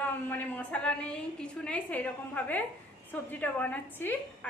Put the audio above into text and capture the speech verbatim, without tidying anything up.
মানে মশলা নেই, কিছু নেই, সেই রকমভাবে সবজিটা বানাচ্ছি।